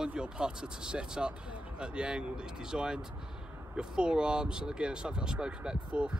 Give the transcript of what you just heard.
Want your putter to set up at the angle that it's designed. Your forearms, and again, it's something I've spoken about before,